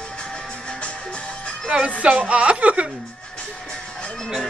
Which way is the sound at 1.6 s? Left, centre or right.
Right.